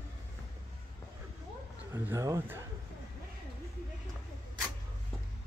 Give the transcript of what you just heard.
Turns out.